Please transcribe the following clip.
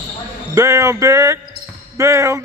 Damn, Derek. Damn.